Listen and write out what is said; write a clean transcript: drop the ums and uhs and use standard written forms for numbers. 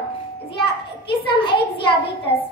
किस्म 1 ज़ियाबितस।